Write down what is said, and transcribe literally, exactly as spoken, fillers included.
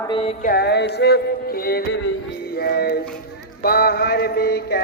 में कैसे खेल रही है, बाहर में।